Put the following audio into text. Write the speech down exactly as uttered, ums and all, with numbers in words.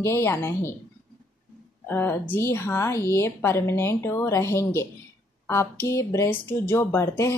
या नहीं? जी हाँ, ये परमानेंट रहेंगे। आपकी ब्रेस्ट जो बढ़ते हैं।